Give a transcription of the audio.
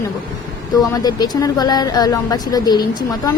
নেব। তো আমাদের পেছনের গলার লম্বা ছিল 1.5 ইঞ্চি মতো। আমি